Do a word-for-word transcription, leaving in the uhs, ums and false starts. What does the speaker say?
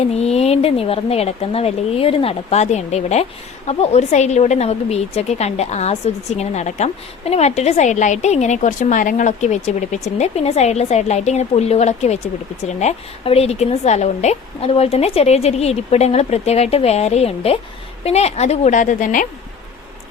നീണ്ട് നിവർന്ന് കിടക്കുന്ന വലിയൊരു നടപ്പാതയുണ്ട് ഇവിടെ. അപ്പോൾ ഒരു സൈഡിലൂടെ നമുക്ക് ബീച്ചൊക്കെ കണ്ട് ആസ്വദിച്ച് ഇങ്ങനെ നടക്കാം. പിന്നെ മറ്റൊരു സൈഡിലായിട്ട് ഇങ്ങനെ കുറച്ച് മരങ്ങളൊക്കെ വെച്ച് പിടിപ്പിച്ചിട്ടുണ്ട്. പിന്നെ സൈഡിൽ സൈഡിലായിട്ട് ഇങ്ങനെ പുല്ലുകളൊക്കെ വെച്ച് പിടിപ്പിച്ചിട്ടുണ്ട്. അവിടെ ഇരിക്കുന്ന സ്ഥലമുണ്ട്. അതുപോലെ തന്നെ ചെറിയ ചെറിയ ഇരിപ്പിടങ്ങൾ പ്രത്യേകമായിട്ട് വേറെയുണ്ട്. പിന്നെ അതുകൂടാതെ തന്നെ.